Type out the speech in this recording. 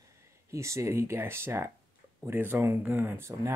He said he got shot with his own gun. So now